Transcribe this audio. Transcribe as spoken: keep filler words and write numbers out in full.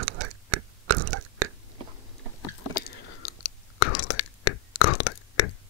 Click, click. Click, click.